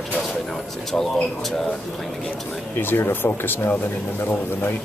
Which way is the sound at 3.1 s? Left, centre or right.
Left.